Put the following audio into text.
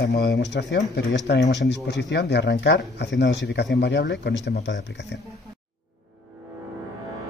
En modo de demostración, pero ya estaríamos en disposición de arrancar haciendo dosificación variable con este mapa de aplicación.